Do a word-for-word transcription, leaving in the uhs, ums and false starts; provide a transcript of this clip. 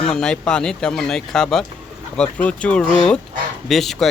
তেমন নাই পানি, তেমন নাই খাবার, আবার প্রচুর রোদ। বেশ কয়েক।